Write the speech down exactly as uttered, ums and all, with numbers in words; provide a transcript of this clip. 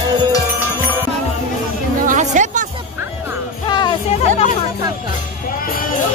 আশেপাশে ফাঁকা। হ্যাঁ, সেটা ফাঁকা।